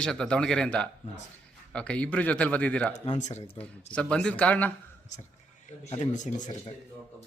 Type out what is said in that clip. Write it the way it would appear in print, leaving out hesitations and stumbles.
ಅಂತ ದಾವಣಗೆರೆಯಿಂದ. ಓಕೆ, ಇಬ್ಬರು ಜೊತೆಲಿ ಬಂದಿದ್ದೀರಾ? ಹ್ಞೂ ಸರ್, ಇಬ್ಬರು. ಸರ್, ಬಂದಿದ್ದ ಕಾರಣ? ಸರ್, ಅದೇ ಮಿಷಿನ್ ಸರ್ ಇದು.